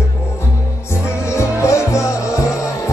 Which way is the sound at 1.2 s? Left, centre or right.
Left.